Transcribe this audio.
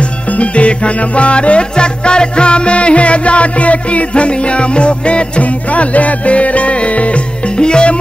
देखन बारे चक्कर खामे है जाके की धनिया मोके झुमका ले दे रे। ये।